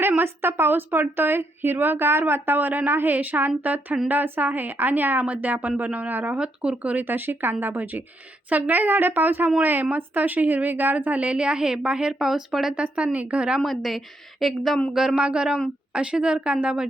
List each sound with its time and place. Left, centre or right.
0.2 s speech: right
6.3 s a woman's voice: right
7.0 s a woman's voice: right; by 12.3 s centre
12.3 s speech: centre
12.7 s a woman's voice: right
13.6 s a woman's voice: centre
15.1 s a woman's voice: centre